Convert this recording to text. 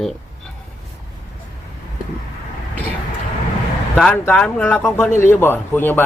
ตาล ตาล มึงลักของเพิ่นอีหลีบ่ ผู้ใหญ่บ้า